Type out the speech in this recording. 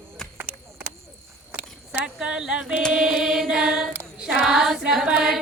ಸಕಲ ವೇದ ಶಾಸ್ತ್ರ.